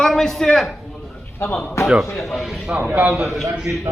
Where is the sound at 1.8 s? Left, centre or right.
Left.